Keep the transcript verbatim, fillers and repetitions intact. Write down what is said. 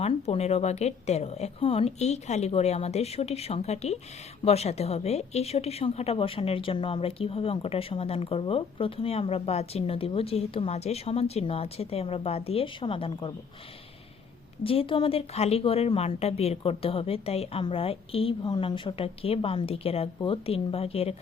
পনেরো ভাগের তেরো। এখন এই খালি ঘরে আমাদের সঠিক সংখ্যাটি বসাতে হবে। এই সঠিক সংখ্যাটা বসানোর জন্য আমরা কিভাবে অঙ্কটা সমাধান করব? প্রথমে আমরা বা চিহ্ন দিব, যেহেতু মাঝে সমান চিহ্ন আছে তাই আমরা বা দিয়ে সমাধান করব। যেহেতু আমাদের খালি ঘরের মানটা বের করতে হবে তাই আমরা এই ভগ্নাংশটাকে বাম দিকে রাখবো, তিন ভাগের।